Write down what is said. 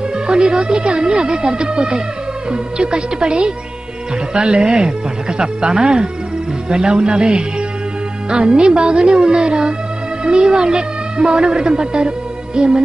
కొన్ని రోజులకి అన్ని అవే సర్దుకుపోతాయి. కొంచెం కష్టపడే. పడతాలే, పడక సత్తానా? నువ్వెలా ఉన్నావే? అన్నీ బాగానే ఉన్నారా. మీ వాళ్లే మౌనవ్రతం పట్టారు. ఏమన్నా.